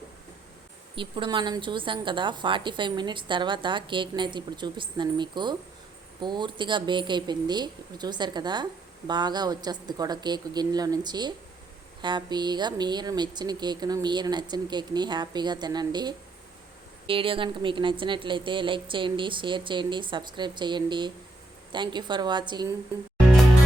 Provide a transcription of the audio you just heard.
ఇప్పుడు మనం చూసాం కదా, 45 మినిట్స్ తర్వాత కేక్ని అయితే ఇప్పుడు చూపిస్తున్నాను మీకు. పూర్తిగా బేక్ అయిపోయింది. ఇప్పుడు చూసారు కదా, బాగా వచ్చేస్తుంది కూడా కేక్ గిన్నెలో నుంచి. హ్యాపీగా మీరు మెచ్చిన కేకును, మీరు నచ్చిన కేక్ని హ్యాపీగా తినండి. వీడియో కనుక మీకు నచ్చినట్లయితే లైక్ చేయండి, షేర్ చేయండి, సబ్స్క్రైబ్ చేయండి. Thank you for watching.